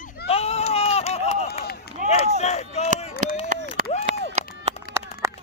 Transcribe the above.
Oh! Great save, goalie! Woo!